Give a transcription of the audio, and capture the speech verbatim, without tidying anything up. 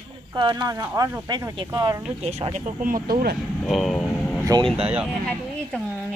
Có nó ở rồi bây giờ chỉ có lúc chỉ sợ thì có có một tú rồi. Ồ, rong lên đấy ạ. Hai đứa trồng.